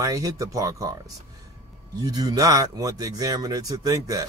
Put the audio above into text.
Might hit the parked cars. You do not want the examiner to think that.